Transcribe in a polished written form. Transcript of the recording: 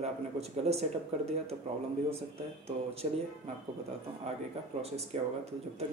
आपने कुछ गलत सेटअप कर दिया तो प्रॉब्लम भी हो सकता है। तो चलिए मैं आपको बताता हूँ आगे का प्रोसेस क्या होगा। तो जब तक।